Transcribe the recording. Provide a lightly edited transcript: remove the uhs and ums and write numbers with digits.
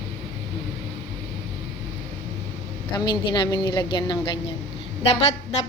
Kami hindi namin nilagyan ng ganyan. Dapat.